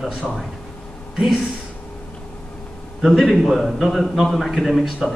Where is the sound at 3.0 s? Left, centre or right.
Centre.